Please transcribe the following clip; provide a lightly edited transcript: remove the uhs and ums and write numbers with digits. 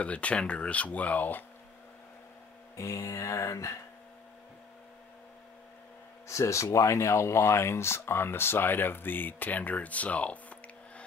The tender as well. And says Lionel Lines on the side of the tender itself.